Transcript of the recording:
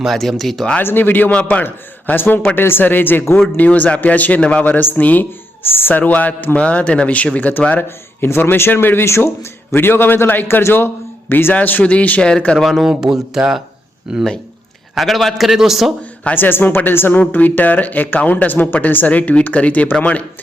માધ્યમથી. તો આજની વિડીયોમાં પણ હસમુખ પટેલ સરે જે ગુડ ન્યૂઝ આપ્યા છે નવા વર્ષની શરૂઆતમાં, તેના વિશે વિગતવાર ઇન્ફોર્મેશન મેળવીશું. વિડીયો ગમે તો લાઈક કરજો, બીજા સુધી શેર કરવાનું ભૂલતા નહીં. આગળ વાત કરીએ દોસ્તો, આ છે હસમુખ પટેલ સરનું ટ્વિટર એકાઉન્ટ. હસમુખ પટેલ સરે ટ્વીટ કરી તે પ્રમાણે.